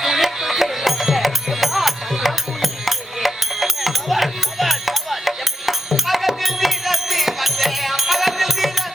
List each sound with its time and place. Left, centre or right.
0.0 s music: centre